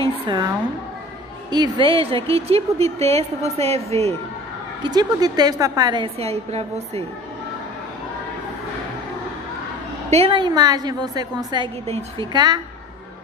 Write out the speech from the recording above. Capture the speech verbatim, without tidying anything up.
Atenção e veja que tipo de texto você vê. Que tipo de texto aparece aí para você? Pela imagem você consegue identificar?